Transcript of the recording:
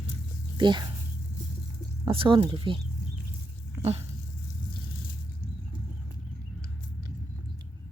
เปีย มาส้นอยู่พี้